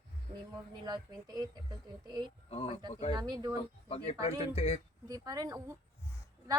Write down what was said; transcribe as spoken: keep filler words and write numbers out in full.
Ni-move nila twenty-eight, April twenty-eight. Pagdating Oh, pagka- namin doon, hindi pa Pag April rin. twenty-eight. Hindi pa rin. Um,